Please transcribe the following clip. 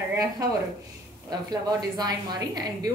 அழகாக ஒரு flower design மாதிரி அண்ட்.